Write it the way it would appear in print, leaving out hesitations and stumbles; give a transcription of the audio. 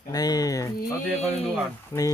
นี่ เขาเทียเขาดูก่อน นี่